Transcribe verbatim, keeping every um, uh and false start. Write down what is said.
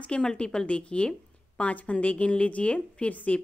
के मल्टीपल देखिए, पांच फंदे गिन लीजिए, फिर से।